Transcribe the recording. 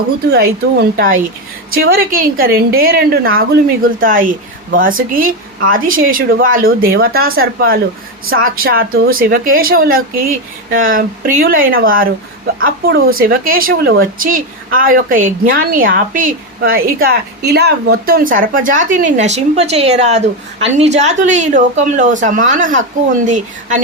ఆహుతి అవుతూ ఉంటాయి. చివరికి ఇంకా రెండే రెండు నాగులు మిగులుతాయి. వాసుకి, ఆదిశేషుడు. వాళ్ళు దేవతా సర్పాలు, సాక్షాత్తు శివకేశవులకి ప్రియులైన వారు. అప్పుడు శివకేశవులు వచ్చి ఆ యొక్క యజ్ఞాన్ని ఆపి, ఇక ఇలా మొత్తం సర్పజాతిని నశింపచేయరాదు, అన్ని జాతులు ఈ లోకంలో సమాన హక్కు ఉంది అని.